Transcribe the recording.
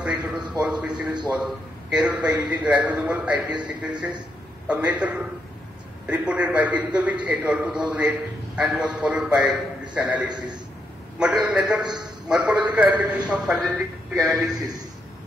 Freshwater spawn specimens was carried out by using ribosomal ITS sequences, a method reported by Ivkovic et al. 2008 and was followed by this analysis. Material methods, morphological identification of phylogenetic analysis.